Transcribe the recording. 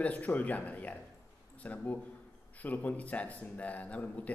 Biraz kölgə əmələ gəlir. Məsələn, bu şurupun içərisində, nə bilim, bu.